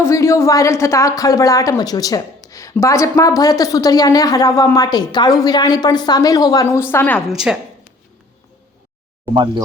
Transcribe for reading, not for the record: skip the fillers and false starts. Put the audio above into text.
Video viral થતા ખળભળાટ મચ્યો છે. ભાજપમાં ભરત સુતરિયાને હરાવવા માટે કાળુ વિરાણી પણ સામેલ હોવાનું સામે આવ્યું છે.